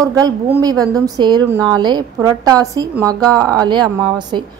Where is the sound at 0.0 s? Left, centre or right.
Centre.